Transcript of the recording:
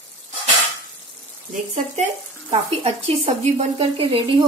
देख सकते हैं काफी अच्छी सब्जी बन करके रेडी हो।